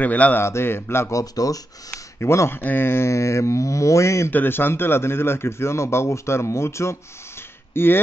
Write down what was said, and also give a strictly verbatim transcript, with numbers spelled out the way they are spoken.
Revelada de Black Ops dos. Y bueno, eh, muy interesante, la tenéis en la descripción, os va a gustar mucho. Y